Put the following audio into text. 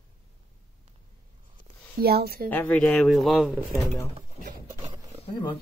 Yell to. Every day we love the fan mail. Hey, monkey.